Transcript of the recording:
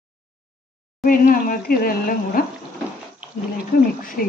പിന്നെ നമുക്ക് ഇതെല്ലാം കൂടെ ഇതിലേക്ക് മിക്സ്.